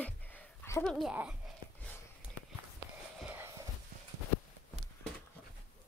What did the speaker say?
I haven't yet.